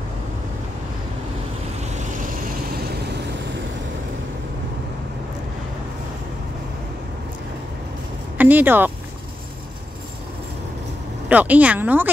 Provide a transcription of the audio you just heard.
อันนี้ดอกอีหยังเนาะ